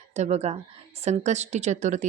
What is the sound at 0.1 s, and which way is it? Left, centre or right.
A woman's voice, right.